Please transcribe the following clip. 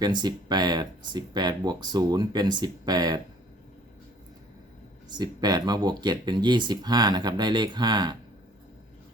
เป็น 18 18 บวก 0 เป็น 18 18 มาบวก 7 เป็น 25 นะครับ ได้เลข 5